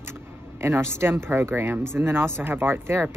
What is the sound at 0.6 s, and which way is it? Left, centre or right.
Speech, right.